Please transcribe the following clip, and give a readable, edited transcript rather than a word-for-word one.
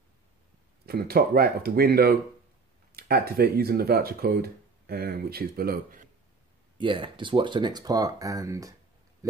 From the top right of the window, activate using the voucher code, which is below. Yeah, just watch the next part and